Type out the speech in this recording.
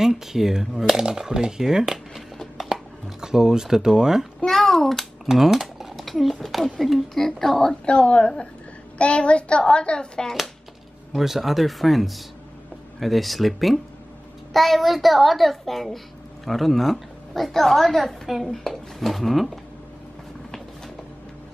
Thank you. We're gonna put it here. Close the door. No. No? Can open the door. There was the other friend. Where's the other friends? Are they sleeping? That was the other friend. I don't know. Where's the other friend? Mm-hmm.